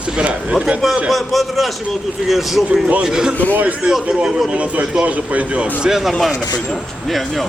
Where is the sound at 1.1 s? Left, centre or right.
Centre.